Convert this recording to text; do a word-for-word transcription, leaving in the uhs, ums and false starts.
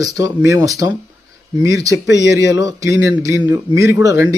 తో మేము వస్తాం. మీరు చెప్పే ఏరియాలో clean and green మీరు కూడా రండి.